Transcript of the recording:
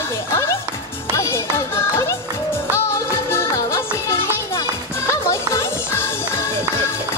いでおいでおいでおいでおいで。大きく回していないな。もう一回。